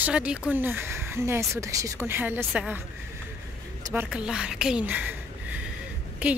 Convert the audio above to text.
غادي يكون الناس وداكشي تكون حاله ساعة تبارك الله راه كاين.